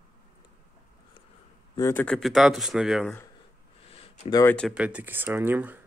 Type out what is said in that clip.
Ну, это капитатус, наверное. Давайте опять-таки сравним.